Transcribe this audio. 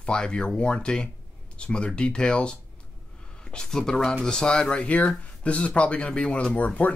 5-year warranty. Some other details. Just flip it around to the side right here. This is probably going to be one of the more important